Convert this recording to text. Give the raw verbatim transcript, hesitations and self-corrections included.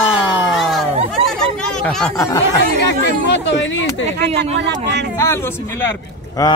No digas que en moto veniste. Algo similar. Ah.